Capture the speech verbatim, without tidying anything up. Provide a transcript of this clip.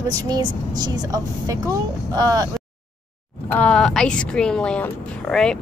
Which means she's a fickle uh, uh, ice cream lamp, right?